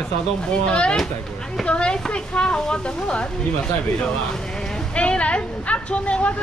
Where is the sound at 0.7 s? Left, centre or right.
Left.